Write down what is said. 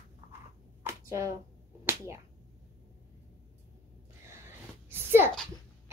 So, yeah. So,